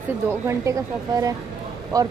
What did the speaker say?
से 2 घंटे का सफ़र है और।